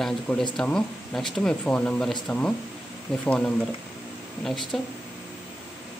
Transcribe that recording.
Branch code ఇస్తాము. Next మీ phone number ఇస్తాము, మీ phone number. Next.